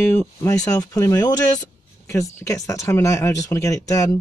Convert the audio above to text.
Myself pulling my orders because it gets to that time of night and I just want to get it done.